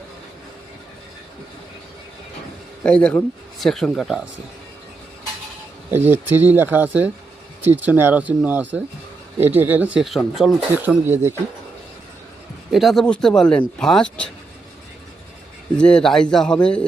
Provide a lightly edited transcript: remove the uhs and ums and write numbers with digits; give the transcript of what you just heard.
এই দেখুন সেকশন কাটা আছে, এই যে 3 লেখা আছে, তীর চিহ্ন অ্যারো চিহ্ন আছে, এটি এখানে সেকশন। চলুন সেকশন গিয়ে দেখি। এটা তো বুঝতে পারলেন ফার্স্ট যে রাইজা হবে।